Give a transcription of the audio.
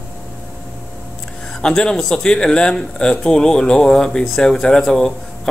عندنا مستطيل اللام طوله اللي هو بيساوي 3.